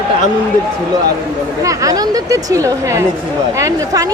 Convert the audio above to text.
আনন্দের ছিল আর হ্যাঁ, আনন্দের তো ছিল, হ্যাঁ। Funny ছিল আর কি। And funny.